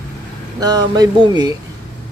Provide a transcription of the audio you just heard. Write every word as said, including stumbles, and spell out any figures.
Na may bungi.